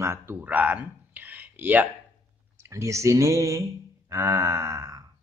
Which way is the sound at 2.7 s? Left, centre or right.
Right.